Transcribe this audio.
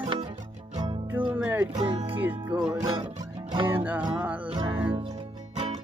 Two American kids growing up in the heartland.